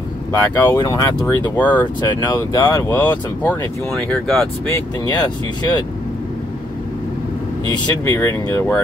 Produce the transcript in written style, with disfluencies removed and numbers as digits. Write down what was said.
Like, oh, we don't have to read the Word to know God. Well, it's important if you want to hear God speak, then yes, you should. You should be reading the Word.